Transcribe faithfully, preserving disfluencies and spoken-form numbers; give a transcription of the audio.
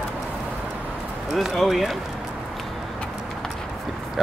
Is this O E M?